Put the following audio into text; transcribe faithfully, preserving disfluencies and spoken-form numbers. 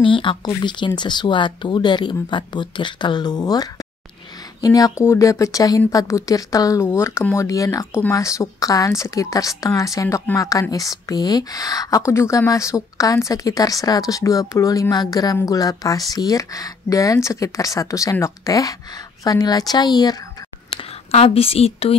Ini aku bikin sesuatu dari empat butir telur. Ini aku udah pecahin empat butir telur, kemudian aku masukkan sekitar setengah sendok makan S P. Aku juga masukkan sekitar seratus dua puluh lima gram gula pasir dan sekitar satu sendok teh vanila cair. Habis itu